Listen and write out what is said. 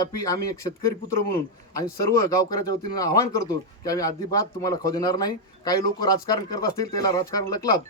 आम्ही एक शेतकरी पुत्र म्हणून आणि सर्व गावकऱ्याच्या वतीने आवाहन करतो की आम्ही अजिबात तुम्हाला खाऊ देणार नाही. काही लोक राजकारण करत असतील, त्याला राजकारण लकलाप.